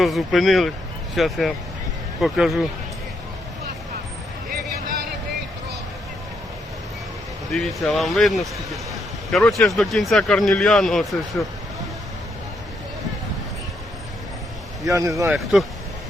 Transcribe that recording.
Зупинили. Зараз я покажу. Дивіться, вам видно скільки. Коротше, аж до кінця Корнільяно це все. Я не знаю, хто.